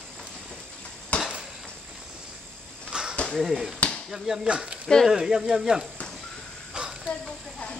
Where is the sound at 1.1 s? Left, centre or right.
Left.